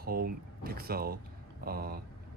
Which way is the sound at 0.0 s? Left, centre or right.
Right.